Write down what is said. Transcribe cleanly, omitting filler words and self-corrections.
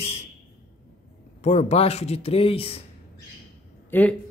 Por baixo de 3 e